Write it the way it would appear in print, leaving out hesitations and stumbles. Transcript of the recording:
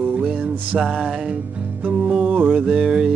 Inside, the more there